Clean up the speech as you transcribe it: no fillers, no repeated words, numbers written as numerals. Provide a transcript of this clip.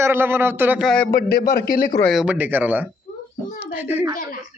करायला म्हणा तुला काय बड्डे बारकी लेकरू आहे बड्डे करायला. मोबाईल बंद केला.